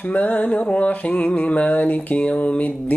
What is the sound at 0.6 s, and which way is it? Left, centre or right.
Mantra, left.